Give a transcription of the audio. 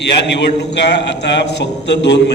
या निवडणुका आता फक्त 2